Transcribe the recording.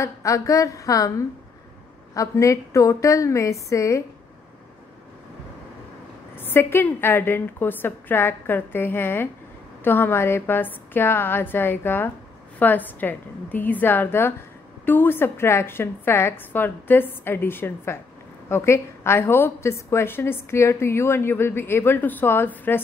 अगर हम अपने टोटल में से सेकंड एडेंड को सब्ट्रैक्ट करते हैं तो हमारे पास क्या आ जाएगा? First addend. These are the two subtraction facts for this addition fact. Okay, I hope this question is clear to you and you will be able to solve rest.